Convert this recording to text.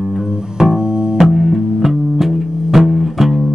(no speech)